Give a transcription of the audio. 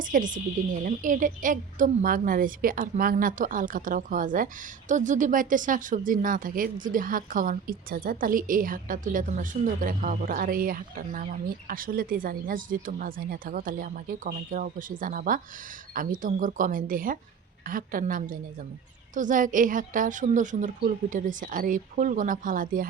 আজকে রেসিপিটি নিয়ে এলাম। এটা একদম মাগনা রেসিপি, আর মাগনা তো আলকাতরাও খাওয়া যায়। তো যদি বাড়িতে শাক সবজি না থাকে, যদি শাক খাওয়ার ইচ্ছা যায়, তাহলে এই শাকটা তুলে তোমরা সুন্দর করে খাওয়া পারো। আর এই শাকটার নাম আমি আসলেতেই জানি না, যদি তোমরা জানিয়ে থাকো তাহলে আমাকে কমেন্ট করে অবশ্যই জানাবা। আমি তোমার কমেন্ট দেখে শাকটার নাম জানিয়ে যাবো। তো যাই হোক, এই শাকটা সুন্দর সুন্দর ফুল ফুটে রয়েছে, আর এই ফুল গোনা ফালা দিয়ে।